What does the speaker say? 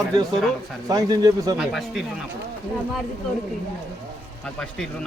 చేస్తారు, శాంక్షన్ చేపిస్తారు. ఫస్ట్ ఇల్లు ఉన్నప్పుడు, మాది ఫస్ట్ ఇల్లు.